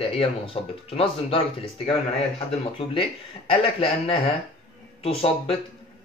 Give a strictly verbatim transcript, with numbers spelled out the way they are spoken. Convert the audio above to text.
التائيه المثبطه. تنظم درجه الاستجابة المناعية للحد المطلوب ليه؟ قال لك لأنها تثبط.